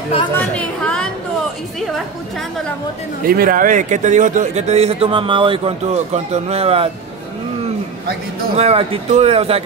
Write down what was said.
Va manejando y sí, va escuchando la voz de nosotros. Y mira, ve, ¿qué te dijo qué te dice tu mamá hoy con tu nueva actitud? Nueva actitud, o sea,